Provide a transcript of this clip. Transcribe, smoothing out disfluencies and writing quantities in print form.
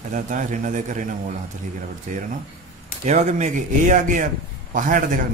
එතන තමයි ඍණ 2 ඍණ මූල 40 කියලා අපිට තේරෙනවා. ඒ වගේම මේකේ A අගය 5 යට 2ක්.